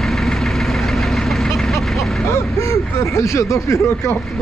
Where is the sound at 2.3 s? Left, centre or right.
Left.